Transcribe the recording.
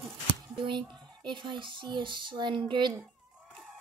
Doing if I see a slender.